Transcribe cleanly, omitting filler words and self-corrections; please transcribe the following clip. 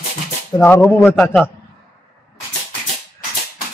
Ten arrobu me taka.